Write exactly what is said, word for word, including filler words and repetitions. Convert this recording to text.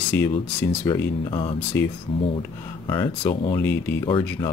Disabled since we are in um, safe mode. All right, so only the original.